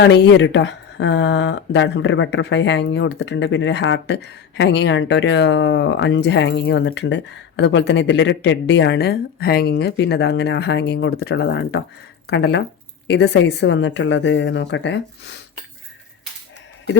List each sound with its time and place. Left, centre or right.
0.0 s speech: left